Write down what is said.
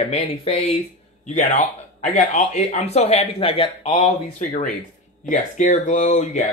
Man-E-Faces. You got all, I got all, I'm so happy because I got all these figurines. You got Scareglow, you got